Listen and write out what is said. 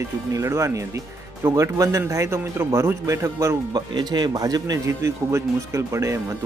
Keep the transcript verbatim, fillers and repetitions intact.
ચૂંટણી લડવાની હતી. જો ગઠબંધન થાય તો મિત્રો ભરૂચ બેઠક પર એ છે ભાજપને જીતવી ખૂબ જ મુશ્કેલ પડે એમ હતું.